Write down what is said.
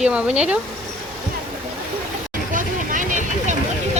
વિડીયોમાં બન્યા રહો.